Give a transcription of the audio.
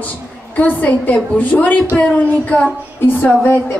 Късайте божури перуника и славете.